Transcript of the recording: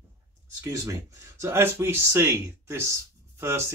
Excuse me. So as we see this first